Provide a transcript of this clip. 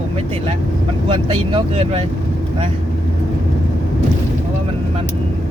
ผมไม่ติดแล้ว มันกวนตีนเขาเกินไปนะ เพราะว่ามัน